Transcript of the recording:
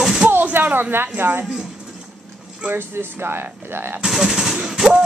Balls out on that guy. Where's this guy that I have to go?